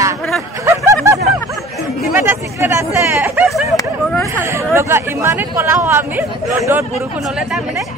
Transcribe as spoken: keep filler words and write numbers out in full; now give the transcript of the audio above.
কিবা এটা চিক্ৰেট আছে। লগা ইমানেই ক'লা হওঁ আমি ৰ'দত বৰষুণ হ'লে তাৰমানে।